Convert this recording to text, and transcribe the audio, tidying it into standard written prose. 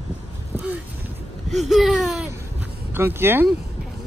¿Con quién?